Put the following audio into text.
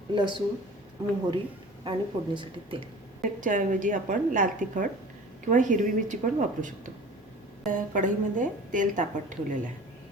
लसूण, मोहरी आणि फोडणीसाठी तेल. त्याच्याऐवजी आपण लाल तिखट किंवा हिरवी मिरची पण वापरू शकतो. कढईमध्ये तेल तापत ठेवलेलं आहे.